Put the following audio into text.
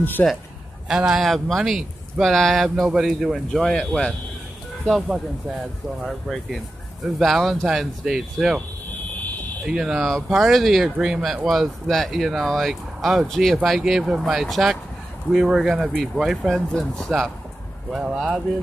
Shit. And I have money, but I have nobody to enjoy it with. So fucking sad, so heartbreaking. Valentine's Day, too. You know, part of the agreement was that, you know, like, oh, gee, if I gave him my check, we were going to be boyfriends and stuff. Well, obviously,